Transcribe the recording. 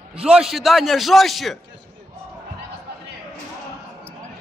Жестче, Даня, жестче!